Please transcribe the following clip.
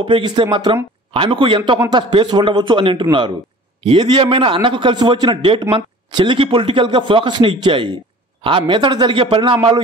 ఉపయోగిస్తే మాత్రం ఆమెకు ఎంతో కొంత స్పేస్ ఉండవచ్చు అని అంటున్నారు. ఏది ఏమైనా అన్నకు కలిసి వచ్చిన డేట్ మంత్ చెల్లికి పొలిటికల్ గా ఫోకస్ ని ఇచ్చాయి. ఆ మీదట జరిగే పరిణామాలు.